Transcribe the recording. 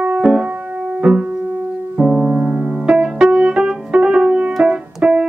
(no speech)